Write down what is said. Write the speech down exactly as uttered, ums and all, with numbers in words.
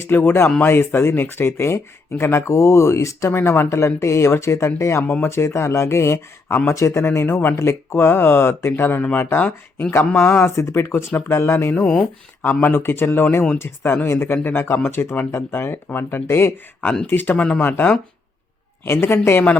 కూడా అమ్మ చేస్తుంది. నెక్స్ట్ అయితే ఇంకా నాకు ఇష్టమైన వంటలు అంటే ఎవరి చేత అంటే అమ్మమ్మ చేత, అలాగే అమ్మ చేతనే నేను వంటలు ఎక్కువ తింటానన్నమాట. ఇంకా అమ్మ సిద్దిపేటకు వచ్చినప్పుడల్లా నేను అమ్మను కిచెన్లోనే ఉంచేస్తాను. ఎందుకంటే నాకు అమ్మ చేతి వంట అంత వంట అంటే అంత ఇష్టం అన్నమాట. ఎందుకంటే మనం.